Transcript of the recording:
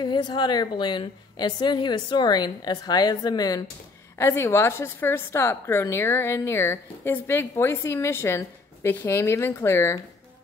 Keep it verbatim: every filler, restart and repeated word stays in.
His hot air balloon, and soon he was soaring as high as the moon. As he watched his first stop grow nearer and nearer, his big Boise mission became even clearer.